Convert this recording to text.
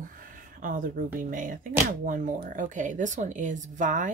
All the Ruby May. I think I have one more. Okay, this one is Vi.